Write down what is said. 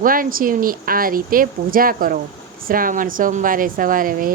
ભગવાન શિવની આ રીતે પૂજા કરો. શ્રાવણ સોમવારે સવારે.